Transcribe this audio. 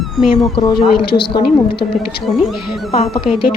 మేము ఒకరోజు వీలు చూసుకొని ముహూర్తం పెట్టించుకొని పాపకైతే.